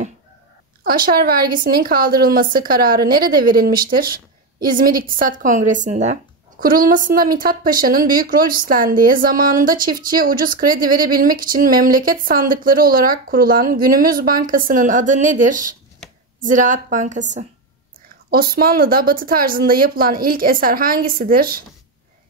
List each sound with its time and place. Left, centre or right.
0.8 s a woman's voice: right